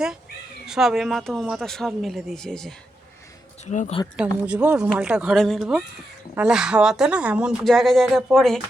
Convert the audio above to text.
সব এ মাথা ও মাথা সব মেলে দিয়েছে। এই যে চলো ঘরটা মুছবো, রুমালটা ঘরে মেলবো, নাহলে হাওয়াতে না এমন জায়গায় জায়গায় পড়ে।